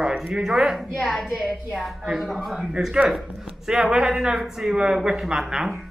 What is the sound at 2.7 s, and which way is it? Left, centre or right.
Speech, centre.